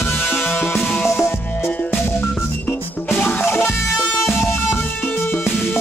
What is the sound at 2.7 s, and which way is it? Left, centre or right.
Music, left.